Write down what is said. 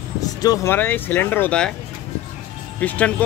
जो हमारा एक सिलेंडर होता है, पिस्टन को।